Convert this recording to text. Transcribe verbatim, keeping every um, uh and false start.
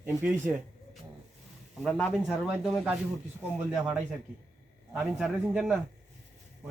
MP হইছে। আমরা নাবিন স্যারের মাধ্যমে গাজীপুর কিছু কম্বল দেওয়া পাঠাইছি আর কি। নাবিন স্যারের চিনছেন না?